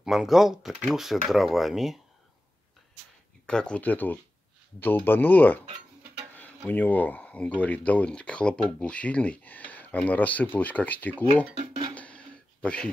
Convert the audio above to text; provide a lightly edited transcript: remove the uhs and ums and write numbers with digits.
Мангал топился дровами. Как вот это вот долбануло у него, он говорит, довольно-таки хлопок был сильный. Она рассыпалась как стекло по всей.